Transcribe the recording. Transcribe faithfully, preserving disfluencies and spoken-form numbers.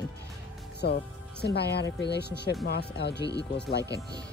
So symbiotic relationship, moss, algae equals lichen.